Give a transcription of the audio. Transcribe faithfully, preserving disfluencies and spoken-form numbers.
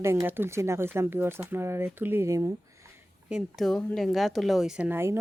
ডেঙ্গা তুলছি না, কইছিলাম ভিউয়ার্স আপনারা তুলি দিমু, কিন্তু ডেঙ্গা তোলা হয়েছে না। ইনো।